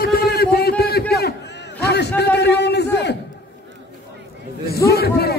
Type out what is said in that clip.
Boltayevga Qashqadaryomizni zo'r.